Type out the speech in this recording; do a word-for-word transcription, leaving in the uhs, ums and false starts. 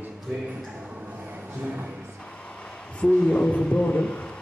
Voel je je overbodig?